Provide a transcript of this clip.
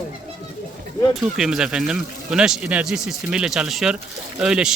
Su kuyumuz efendim. Güneş enerji sistemiyle çalışıyor. Öyle.